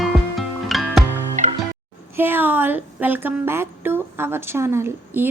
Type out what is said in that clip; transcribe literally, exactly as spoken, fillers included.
Hey all, welcome back to our channel. ఈ.